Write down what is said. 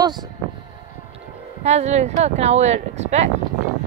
Has a hook, and I would expect.